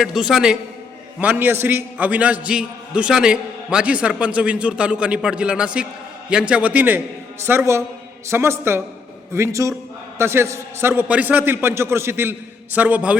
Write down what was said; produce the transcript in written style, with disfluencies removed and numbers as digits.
दुसाने, माननीय श्री अविनाशजी दुसाने, माजी सरपंच, विंचूर, तालुका निफाड, जिल्हा नाशिक यांच्या वतीने सर्व समस्त विंचूर तसेच सर्व परिसरातील पंचक्रोशीतील सर्व भाविक.